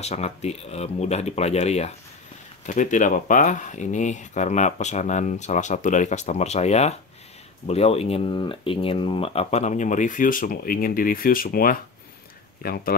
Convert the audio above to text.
Sangat mudah dipelajari ya. Tapi tidak apa-apa, ini karena pesanan salah satu dari customer saya, beliau ingin apa namanya mereview semua, ingin direview semua yang telah.